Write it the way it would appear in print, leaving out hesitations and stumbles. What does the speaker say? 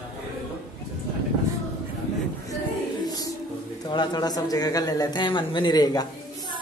थोड़ा थोड़ा सब जगह का ले लेते हैं, मन में नहीं रहेगा।